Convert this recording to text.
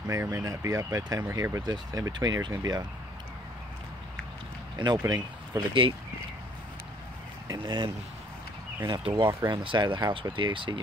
May or may not be up by the time we're here, but this in between here is going to be an opening for the gate. And then we're going to have to walk around the side of the house with the AC.